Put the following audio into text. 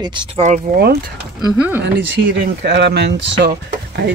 It's 12 volt and it's heating element, so I